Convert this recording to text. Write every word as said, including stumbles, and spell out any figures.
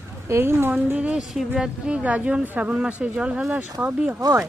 এই মন্দিরে শিবরাত্রি, গাজন, শ্রাবণ মাসে জল ঢালা সবই হয়।